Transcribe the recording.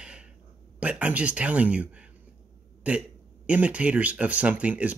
But I'm just telling you that imitators of something is